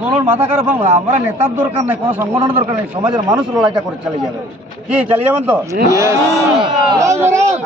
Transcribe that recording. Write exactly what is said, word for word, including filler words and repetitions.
মাথা খারাপ, আমরা নেতার দরকার নেই, কোনো সংগঠনের দরকার নেই, সমাজের মানুষ লড়াইটা করে চালিয়ে যাবে। কি চালিয়ে যাবেন তো?